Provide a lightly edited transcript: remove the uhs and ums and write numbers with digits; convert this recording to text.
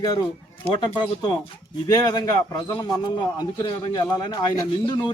గారు కూటమి ప్రభుత్వం ఇదే విధంగా ప్రజల మన్ననలు అందుకునే విధంగా వెళ్ళాలని ఆయన నిండు.